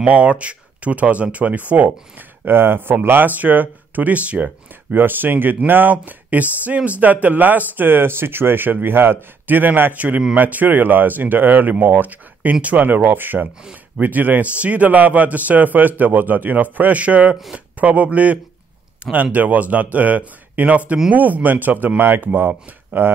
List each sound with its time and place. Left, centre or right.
0.0 s speech: right
2.5 s speech: right
4.9 s a man's voice: right